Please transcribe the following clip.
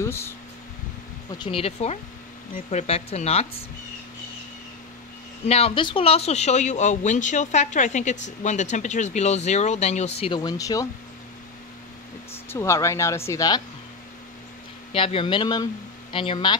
Use what you need it for. Let me put it back to knots. Now this will also show you a wind chill factor. I think it's when the temperature is below zero, then you'll see the wind chill. It's too hot right now to see that. You have your minimum and your max.